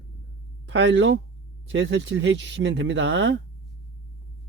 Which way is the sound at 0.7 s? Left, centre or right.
Right.